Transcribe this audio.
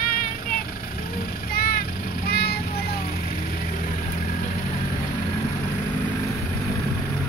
Grande, tavolo.